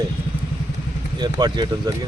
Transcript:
ఏర్పాటు చేయడం జరిగింది.